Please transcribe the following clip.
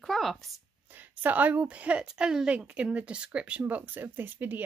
Crafts. So I will put a link in the description box of this video.